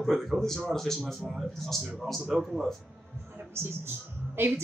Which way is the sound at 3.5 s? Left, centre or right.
Right.